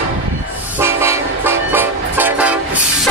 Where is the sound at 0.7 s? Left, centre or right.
Centre.